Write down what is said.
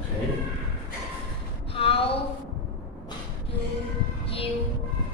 Okay. How do you